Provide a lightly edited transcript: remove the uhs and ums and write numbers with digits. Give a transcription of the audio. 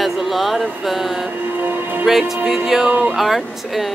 Has a lot of great video art.